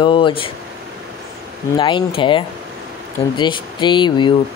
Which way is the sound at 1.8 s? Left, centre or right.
Centre.